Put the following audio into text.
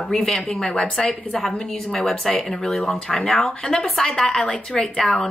revamping my website because I haven't been using my website in a really long time now. And then beside that, I like to write down